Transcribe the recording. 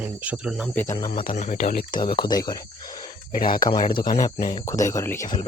শত্রুর নাম, পিতার নাম, মাতার নাম, এটাও লিখতে হবে খোদাই করে। এটা কামারের দোকানে আপনি খোদাই করে লিখে ফেলবেন।